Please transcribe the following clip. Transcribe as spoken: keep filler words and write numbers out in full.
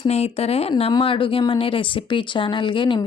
ಸ್ನೇಹಿತರೆ, ನಮ್ಮ ಅಡುಗೆ ಮನೆ ರೆಸಿಪಿ ಚಾನಲ್ಗೆ ನಿಮ್ಗೆ.